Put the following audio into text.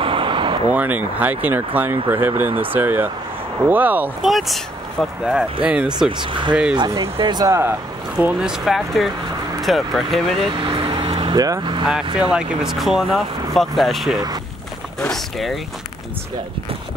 Warning, hiking or climbing prohibited in this area. Well, what? Fuck that. Dang, this looks crazy. I think there's a coolness factor to prohibited. Yeah? I feel like if it's cool enough, fuck that shit. That's scary and sketch.